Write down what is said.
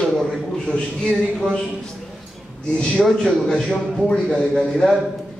De los recursos hídricos. 18, educación pública de calidad.